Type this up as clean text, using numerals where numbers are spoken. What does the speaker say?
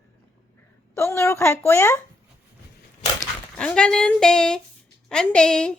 똥 누러 갈 거야? 안 가는데. 안 돼.